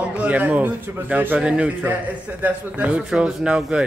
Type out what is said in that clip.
Yeah, move. Don't go to neutral. Neutral's no good.